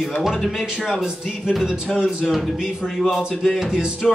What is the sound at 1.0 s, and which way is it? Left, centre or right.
Speech, centre.